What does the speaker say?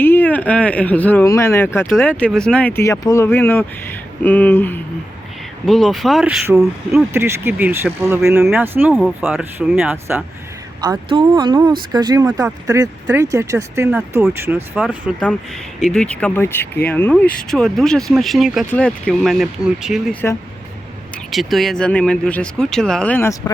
І у мене котлети, ви знаєте, я половину було фаршу, ну, трішки більше половину м'ясного фаршу, м'яса. А то, ну, скажімо так, третя частина точно з фаршу там ідуть кабачки. Ну і що, дуже смачні котлетки в мене получилися. Чи то я за ними дуже скучила, але насправді.